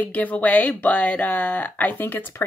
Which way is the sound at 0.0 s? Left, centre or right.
Left.